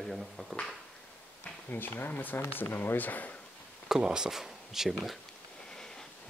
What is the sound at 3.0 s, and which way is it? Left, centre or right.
Speech, left.